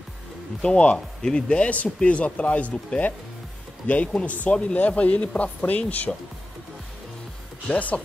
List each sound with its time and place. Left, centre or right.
0.6 s speech: centre
7.6 s speech: left